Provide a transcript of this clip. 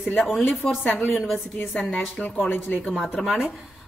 ഇല്ല. Only for central universities and national കോളേജിലേക്ക് മാത്രമാണ്.